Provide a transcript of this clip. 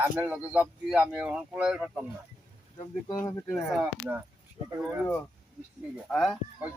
আমি লগে জব দিয়ে আমি এখন কোলাই পারতাম না। জব দিয়ে কোনো ফিটে না। না। 20 টাকা। হ্যাঁ।